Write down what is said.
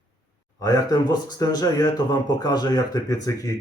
A jak ten wosk stężeje, to Wam pokażę, jak te piecyki